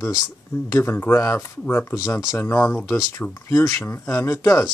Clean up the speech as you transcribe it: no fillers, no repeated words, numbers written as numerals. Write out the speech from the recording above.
This given graph represents a normal distribution, and it does.